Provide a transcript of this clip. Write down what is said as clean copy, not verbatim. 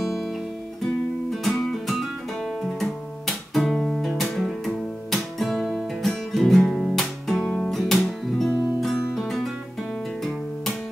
(no speech)